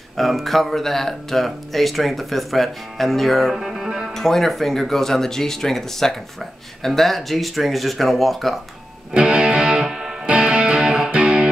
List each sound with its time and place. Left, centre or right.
0.2 s speech: centre
3.5 s music: centre
4.1 s speech: centre
9.1 s music: right
9.8 s music: centre
10.2 s music: right
11.1 s music: right